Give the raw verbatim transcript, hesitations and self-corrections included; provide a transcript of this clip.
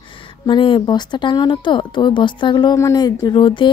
মানে বস্তা টাঙানো তো, তো ওই বস্তাগুলো মানে রোদে।